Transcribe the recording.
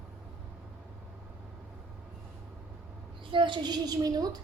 Zostało jeszcze 10 minut.